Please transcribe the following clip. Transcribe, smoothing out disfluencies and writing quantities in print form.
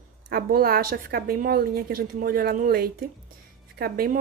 A bolacha ficar bem molinha, que a gente molhou ela no leite. Ficar bem